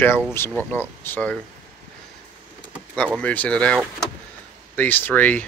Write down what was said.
Shelves and whatnot, so that one moves in and out. These three